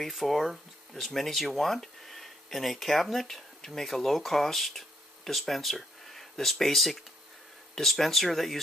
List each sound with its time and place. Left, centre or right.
0.0 s speech: centre